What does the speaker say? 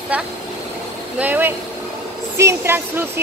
9, sin translucidez.